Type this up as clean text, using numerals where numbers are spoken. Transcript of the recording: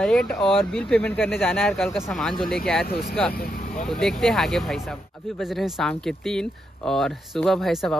Rate और bill payment करने जाना है कल का सामान जो लेके आए थे उसका। तो देखते हैं आगे भाई साहब। अभी बज रहे हैं शाम के 3 और सुबह भाई साहब।